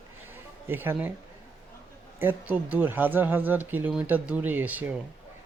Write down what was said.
এখানে এত দূর, হাজার হাজার কিলোমিটার দূরে এসেও।